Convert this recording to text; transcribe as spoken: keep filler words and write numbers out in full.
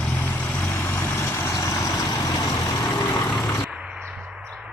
(no speech)